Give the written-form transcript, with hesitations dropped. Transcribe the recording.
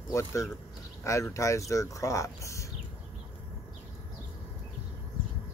What they're advertise their crops.